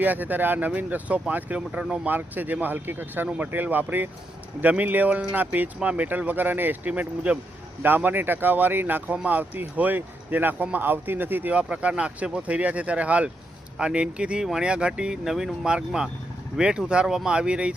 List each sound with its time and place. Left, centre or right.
0.0 s speech: right